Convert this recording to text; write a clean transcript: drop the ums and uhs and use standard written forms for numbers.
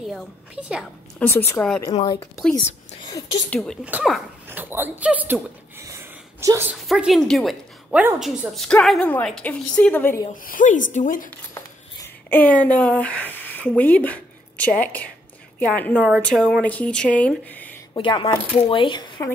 Peace out. And subscribe and like, please. Just do it. Come on. Come on. Just do it. Just freaking do it. Why don't you subscribe and like if you see the video? Please do it. And, weeb, check. We got Naruto on a keychain. We got my boy on a